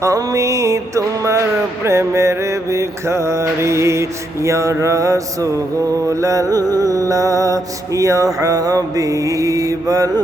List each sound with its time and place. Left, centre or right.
0.0 s music: right
6.7 s mantra: right